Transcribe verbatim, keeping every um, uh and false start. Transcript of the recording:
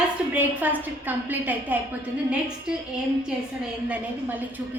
First breakfast complete అయితే అయిపోతుంది. Next ఏం చేస్తాడు ఏందనేది మళ్ళీ చూపి.